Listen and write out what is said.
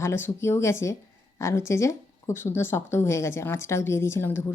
ভালো শুকিয়েও গেছে, আর হচ্ছে যে খুব সুন্দর শক্তও হয়ে গেছে। আঁচটাও দিয়ে দিয়েছিলাম।